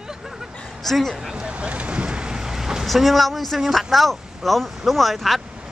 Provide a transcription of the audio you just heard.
Siêu nhân Long, siêu nhân Thạch đâu? Lộn, đúng rồi, Thạch.